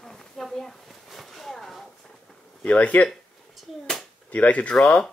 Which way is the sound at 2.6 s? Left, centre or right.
Left.